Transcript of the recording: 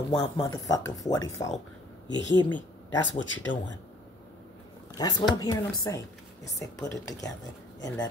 One motherfucking 44. You hear me? That's what you're doing. That's what I'm hearing them say. They say put it together and let